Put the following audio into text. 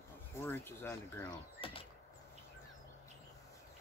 About 4 inches on the ground.